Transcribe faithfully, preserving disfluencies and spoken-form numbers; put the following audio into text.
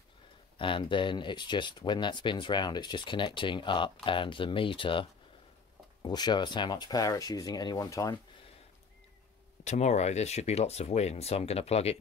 And then it's just, when that spins round, it's just connecting up, and the meter will show us how much power it's using at any one time. Tomorrow there should be lots of wind, so I'm gonna plug it.